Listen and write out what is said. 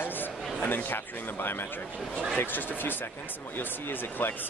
And then capturing the biometric. It takes just a few seconds, and what you'll see is it collects